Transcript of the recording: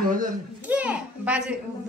बाजे।